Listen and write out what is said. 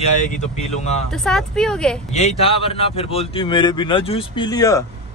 आएगी तो पी लूंगा। तो साथ पियोगे? यही था, वरना फिर बोलती हूँ मेरे बिना जूस पी लिया।